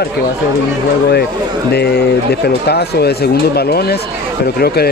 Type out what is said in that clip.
Que va a ser un juego de pelotazo, de segundos balones, pero creo que